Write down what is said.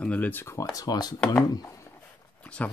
And the lids are quite tight at the moment. Let's have